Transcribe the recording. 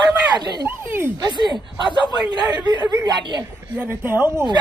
Ɛma yɛ den. Mesi asɔfo nyinaa ebi wiadeɛ. Yɛde tɛ ɔmo.